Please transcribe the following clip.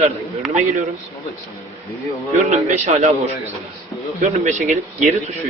Görünüme geliyorum. Görünüm 5 hala boş mesela. Görünüm 5'e gelip geri tuşu.